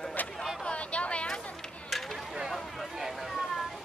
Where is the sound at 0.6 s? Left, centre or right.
Left.